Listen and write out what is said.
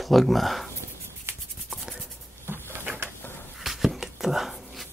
Plugma. Get the